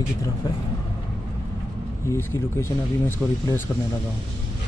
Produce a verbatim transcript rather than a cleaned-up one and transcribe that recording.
की तरफ है। ये इसकी लोकेशन। अभी मैं इसको रिप्लेस करने लगा हूँ।